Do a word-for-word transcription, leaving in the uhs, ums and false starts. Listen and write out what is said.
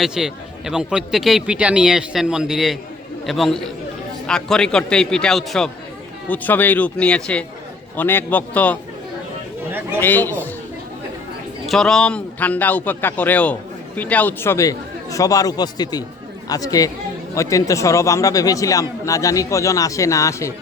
হয়েছে এবং প্রত্যেকেই পিঠা নিয়ে এসছেন মন্দিরে এবং আক্ষরিক অর্থে এই পিঠা উৎসব উৎসবে এই রূপ নিয়েছে। অনেক ভক্ত এই চরম ঠান্ডা উপেক্ষা করেও পিঠা উৎসবে সবার উপস্থিতি আজকে অত্যন্ত সরব। আমরা ভেবেছিলাম না জানি কজন আসে না আসে।